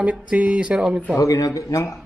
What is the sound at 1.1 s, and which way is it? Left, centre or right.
Speech, left.